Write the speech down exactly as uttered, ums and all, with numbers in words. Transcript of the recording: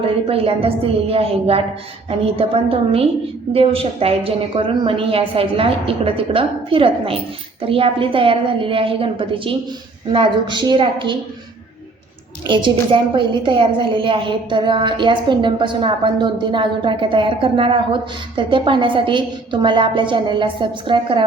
Already पहिल्यांदाच दिलेली आहे गाठ आणि इथं पण तुम्ही देऊ शकताय, जेणेकरून मणी या साईडला इकडं तिकडं फिरत नाही. तर ही आपली तयार झालेली आहे गणपतीची नाजूकशी राखी. याची डिझाईन पहिली तयार झालेली आहे. तर याच पेंडंटपासून आपण दोन तीन अजून राख्या तयार करणार आहोत. तर ते पाहण्यासाठी तुम्हाला आपल्या चॅनलला सबस्क्राईब करावं.